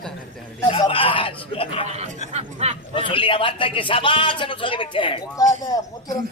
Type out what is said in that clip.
சொல்லிய வார்த்தைக்கு சபாசனம் சொல்லிவிட்டேன். உட்காத முத்திரம்.